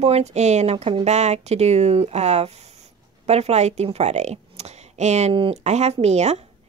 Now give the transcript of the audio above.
Borns, and I'm coming back to do Butterfly Theme Friday. And I have Mia.